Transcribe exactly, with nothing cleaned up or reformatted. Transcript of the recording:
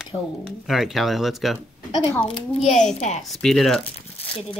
All right, Callie, let's go. Okay. Yay, pack. Speed it up.